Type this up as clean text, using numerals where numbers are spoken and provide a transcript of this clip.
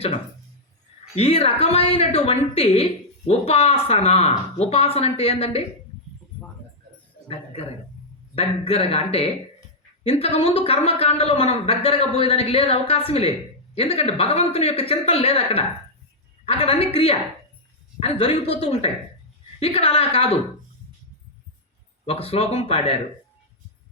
ఈ రకమైనటువంటి ఉపాసన. ఉపాసన అంటే ఏందండి? దగ్గరగా. దగ్గరగా అంటే ఇంతకుముందు కర్మకాండలో మనం దగ్గరగా పోయేదానికి లేదు, అవకాశం లేదు. ఎందుకంటే భగవంతుని యొక్క చింతన లేదు అక్కడ. అక్కడ అన్ని క్రియ అని జరిగిపోతూ ఉంటాయి. ఇక్కడ అలా కాదు. ఒక శ్లోకం పాడారు.